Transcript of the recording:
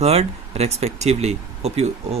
Respectively. Hope you